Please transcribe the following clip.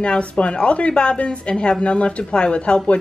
Now spun all 3 bobbins and have none left to ply with help. What